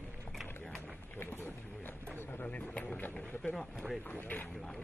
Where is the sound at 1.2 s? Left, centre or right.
Left.